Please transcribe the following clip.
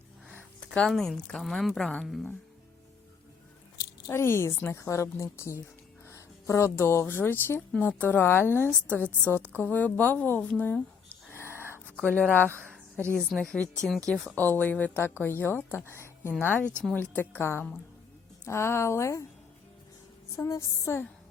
Тканинка мембранна різних виробників, продовжуючи натуральною 100% бавовною в кольорах різних відтінків оливи та койота і навіть мультикама. Але це не все.